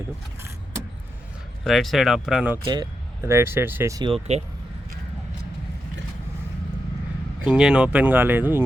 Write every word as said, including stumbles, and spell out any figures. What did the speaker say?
Right side apron okay, right side chassis okay. Engine open కాలేదు.